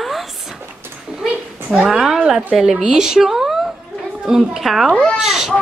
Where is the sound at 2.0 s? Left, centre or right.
Centre.